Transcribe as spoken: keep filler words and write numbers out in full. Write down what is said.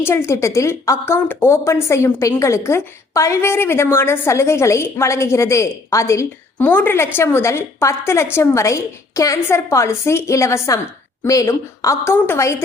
Angel திட்டத்தில் account open செய்யும் பெண்களுக்கு பல்வேறு விதமான சலுகைகளை வழங்குகிறது. அதில் மூன்று லட்சம் முதல் பத்து லட்சம் வரை கேன்சர் பாலிசி இலவசம். மேலும் அக்கவுண்ட் வைத்து.